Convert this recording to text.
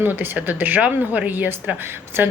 Звернутися до державного реєстра в центр.